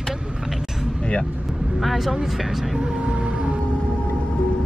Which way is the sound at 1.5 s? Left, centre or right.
Right.